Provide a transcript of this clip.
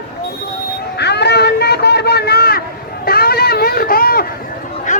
আমরা অন্যায় করব না, তাহলে মূর্খ।